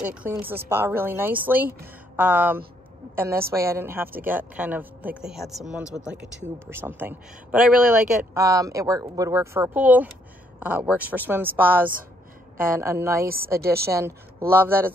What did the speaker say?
It cleans the spa really nicely. And this way I didn't have to get kind of like they had some ones with like a tube or something. But I really like it. It would work for a pool, works for swim spas, and a nice addition. Love that.